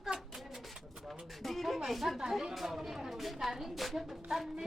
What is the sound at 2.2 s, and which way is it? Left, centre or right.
A woman's voice, centre.